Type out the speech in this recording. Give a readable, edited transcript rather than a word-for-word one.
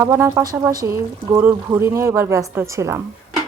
বানার পাশাপাশি গরুর ভুঁড়ি নিয়ে এবার ব্যস্ত ছিলাম।